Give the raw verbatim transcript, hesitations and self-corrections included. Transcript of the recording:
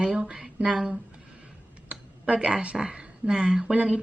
Tayo ng pag-asa na walang.